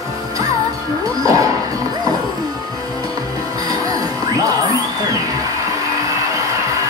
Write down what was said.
Love 30.